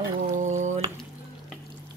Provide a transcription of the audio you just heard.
All.